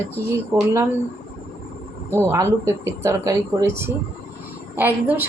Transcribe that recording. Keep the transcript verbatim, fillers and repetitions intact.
কী কী করলাম? ও, আলু পেঁপের তরকারি করেছি একদম।